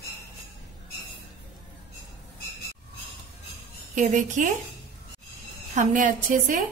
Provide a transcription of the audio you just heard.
ये देखिए, हमने अच्छे से